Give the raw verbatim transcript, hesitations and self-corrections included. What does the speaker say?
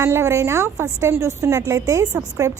Channel ఎవరైనా first time చూస్తున్నట్లయితే subscribe.